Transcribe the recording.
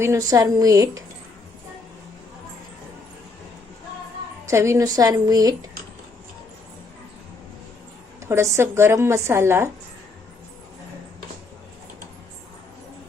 चवीनुसार मीठ, चवीनुसार मीठ, थोडंसं गरम मसाला.